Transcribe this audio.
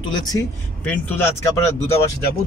তুলেছি, প্রিন্ট তুলে আজকে আবার দূতাবাসে যাব।